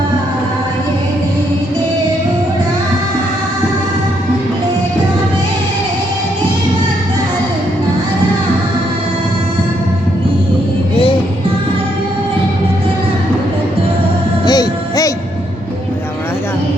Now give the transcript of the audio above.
ఏయ్ ఏయ్.